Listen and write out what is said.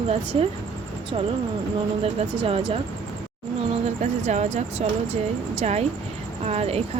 আছে, চলো ননদের কাছে যাওয়া যাক, ননদের কাছে যাওয়া যাক, চলো যে যাই। আর এখানে।